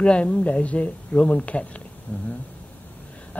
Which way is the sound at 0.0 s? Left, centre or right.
Centre.